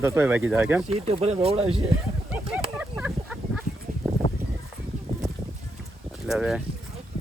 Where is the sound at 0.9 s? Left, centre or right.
Right.